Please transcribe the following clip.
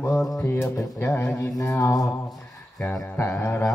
vuḍḍhibhāvāya pacāyino, cattāro